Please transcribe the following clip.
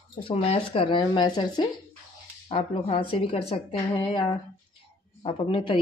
इसको मैश कर रहे हैं मैशर से। आप लोग हाथ से भी कर सकते हैं या आप अपने तरीके।